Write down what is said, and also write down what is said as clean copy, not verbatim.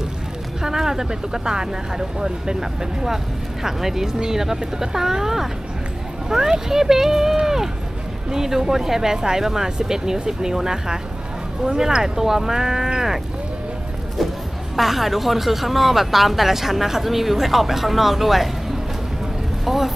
ข้างหน้าเราจะเป็นตุ๊กตานะคะทุกคน เป็นแบบเป็นพวกถังในดิสนีย์แล้วก็เป็นตุ๊กตา ไป Care Bear นี่ดูคน Care Bear size ประมาณ 11 นิ้ว 10 นิ้วนะคะ อุ้ยมีหลายตัวมาก ไปค่ะทุกคนคือข้างนอกแบบตามแต่ละชั้นนะคะ จะมีวิวให้ออกไปข้างนอกด้วย โอ้ย